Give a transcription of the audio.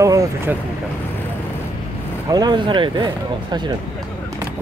좋지 않습니까? 강남에서 살아야 돼, 사실은.